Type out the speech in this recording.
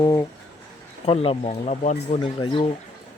คนละหม่องละบ่อน ผู้หนึ่งก็อยู่